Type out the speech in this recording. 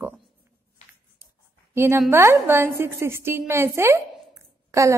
ये नंबर 1 6 16 में ऐसे कलर।